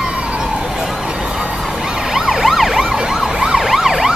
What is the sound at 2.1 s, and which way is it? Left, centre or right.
Emergency vehicle, centre.